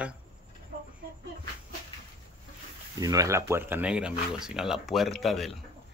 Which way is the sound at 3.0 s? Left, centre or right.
Centre.